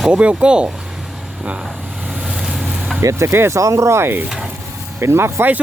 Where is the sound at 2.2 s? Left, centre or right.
Right.